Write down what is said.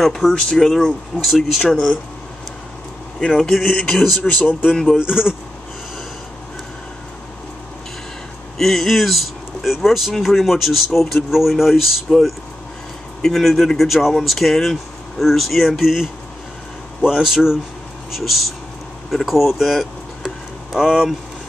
A purse together. Looks like he's trying to, you know, give you a kiss or something, but he is, the rest of them pretty much is sculpted really nice, but even they did a good job on his cannon, or his EMP blaster, just gonna call it that.